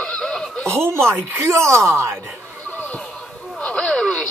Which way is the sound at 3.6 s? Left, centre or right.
Centre.